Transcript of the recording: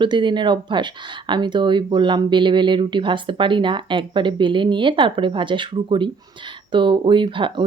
প্রতিদিনের অভ্যাস। আমি তো ওই বললাম বেলে বেলে রুটি ভাজতে পারি না, একবারে বেলে নিয়ে তারপরে ভাজা শুরু করি। তো ওই।